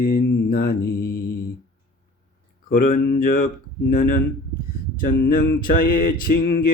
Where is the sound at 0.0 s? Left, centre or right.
Left.